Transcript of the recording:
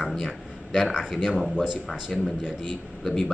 Dan akhirnya membuat si pasien menjadi lebih